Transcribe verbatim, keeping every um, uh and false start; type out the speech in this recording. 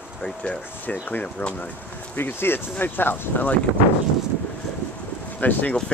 Right there. See it clean up real nice. But you can see it's a nice house. I like it. Nice single family.